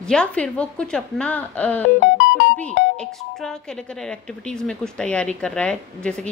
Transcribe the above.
या फिर वो कुछ अपना कुछ भी extra curricular activities में कुछ तैयारी कर रहा है, जैसे कि।